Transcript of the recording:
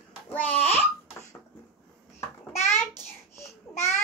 왜? 나.